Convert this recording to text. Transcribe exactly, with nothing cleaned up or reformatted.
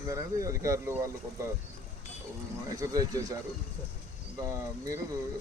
అనేది అధికారులు వాళ్ళు కొంత ఎక్సర్సైజ్ చేశారు. దా- మీరు.